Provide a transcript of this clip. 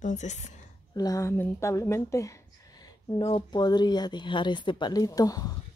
Entonces, lamentablemente, no podría dejar este palito.